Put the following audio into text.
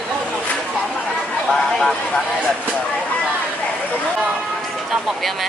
Cho ปอเปี๊ยะไหม?